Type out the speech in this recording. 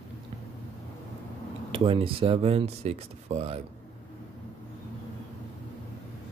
2765.